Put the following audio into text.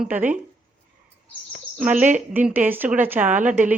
ఉంటుంది. మళ్ళీ దీని టేస్ట్ కూడా చాలా.